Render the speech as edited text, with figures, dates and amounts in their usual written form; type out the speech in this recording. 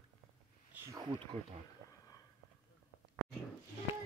Cichutko tak.